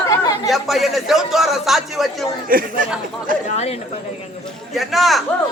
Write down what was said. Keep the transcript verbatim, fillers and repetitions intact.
எப்ப என்ன செவுத்தோர சாட்சி வச்சு என்ன?